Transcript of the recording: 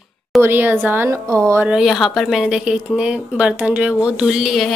हो रही है अजान और यहाँ पर मैंने देखे इतने बर्तन जो है वो धुल लिए हैं।